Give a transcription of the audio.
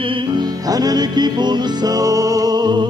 Hänen kipunsa on.